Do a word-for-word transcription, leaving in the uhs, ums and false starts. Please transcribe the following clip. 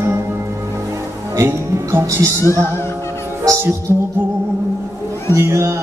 Et quand tu seras sur ton beau nuage.